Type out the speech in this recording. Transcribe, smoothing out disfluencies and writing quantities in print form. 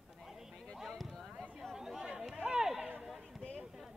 Mega jogando.